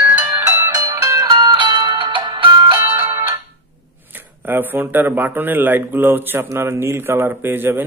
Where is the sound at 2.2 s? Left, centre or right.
Right.